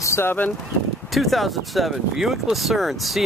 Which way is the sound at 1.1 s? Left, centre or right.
Centre.